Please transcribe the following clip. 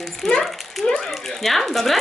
No, no. Ja? Dobre?